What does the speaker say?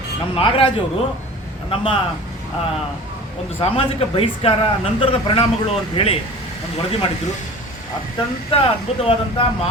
ನಮ್ಮ ನಾಗರಾಜ್ ಅವರು ನಮ್ಮ ಒಂದು ಸಾಮಾಜಿಕ ಬಹಿಷ್ಕಾರ ನಂತರದ ಪರಿಣಾಮಗಳು ಅಂತ ಹೇಳಿ ಒಂದು ವರದಿ ಮಾಡಿದರು. ಅತ್ಯಂತ ಅದ್ಭುತವಾದಂಥ.